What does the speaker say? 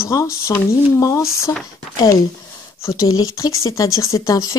Ouvrant son immense aile photoélectrique, c'est-à-dire c'est un